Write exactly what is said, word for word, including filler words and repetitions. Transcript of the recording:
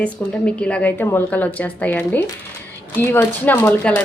వేసుకుంటే మీకు ఇలాగైతే మొలకలు వచ్చేస్తాయండి. ఈ వచ్చిన మొలకలు.